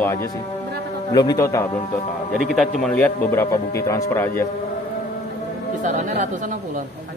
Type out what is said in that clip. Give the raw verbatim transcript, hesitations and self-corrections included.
Aja sih. Belum ditotal, belum ditotal. Jadi kita cuma lihat beberapa bukti transfer aja. Kisarannya ratusan atau puluhan?